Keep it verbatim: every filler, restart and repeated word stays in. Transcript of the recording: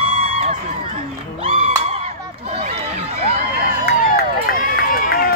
I'll send it to you.